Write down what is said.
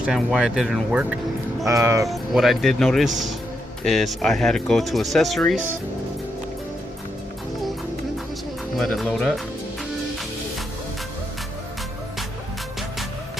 Understand why it didn't work. What I did notice is I had to go to accessories, let it load up.